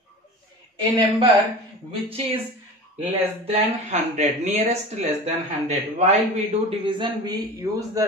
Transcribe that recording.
A number which is less than 100, nearest less than 100. While we do division, we use the